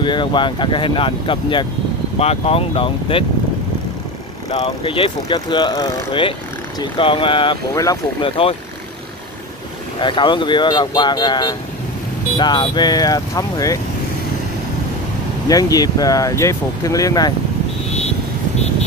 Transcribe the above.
Quý vị và các bạn, các cái hình ảnh cập nhật bà con đón Tết, đón cái giây phút giao thừa ở Huế chỉ còn 45 phút nữa thôi. Cảm ơn quý vị và các bạn đã về thăm Huế nhân dịp giây phút thiêng liêng này.